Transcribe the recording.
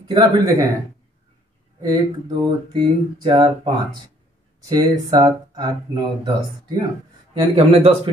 कितना फील्ड देखे हैं, 1 2 3 4 5 6 7 8 9 10, ठीक है ना। यानी कि हमने 10 फील्ड।